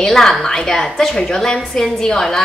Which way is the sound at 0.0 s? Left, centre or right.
Centre.